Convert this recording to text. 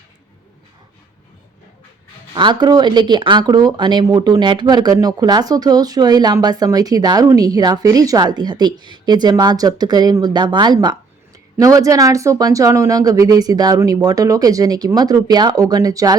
આંકડો એટલે કે આંકડો અને મોટું નેટવર્કનો ખુલાસો થયો છે. અહીં લાંબા સમયથી દારૂની હેરાફેરી ચાલતી હતી કે જેમાં જપ્ત કરેલ મુદ્દામાલમાં 9895 નંગ વિદેશી દારૂની બોટલો કે જેની કિંમત રૂપિયા 39.